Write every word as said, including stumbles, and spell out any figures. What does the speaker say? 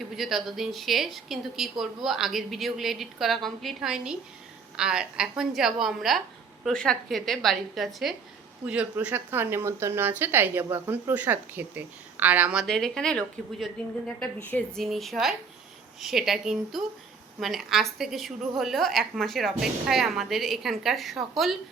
পুজো ততদিন শেষ, কিন্তু কি করব, আগের ভিডিওগুলো এডিট করা কমপ্লিট হয়নি। আর এখন যাব আমরা প্রসাদ খেতে, বাড়ির কাছে পুজোর প্রসাদ খাওয়ার নেমন্তন্ন আছে, তাই যাব এখন প্রসাদ খেতে। আর আমাদের এখানে লক্ষ্মী পুজোর দিন কিন্তু একটা বিশেষ জিনিস হয়, সেটা কিন্তু মানে আজ থেকে শুরু হলো এক মাসের অপেক্ষায় আমাদের এখানকার সকল।